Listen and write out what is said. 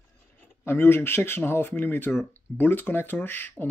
I'm using 6.5mm bullet connectors on